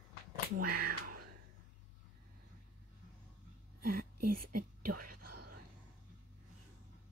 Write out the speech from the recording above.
Wow. That is adorable.